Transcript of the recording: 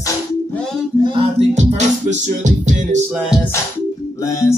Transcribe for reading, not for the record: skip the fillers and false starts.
I think first, but surely finish last. Last.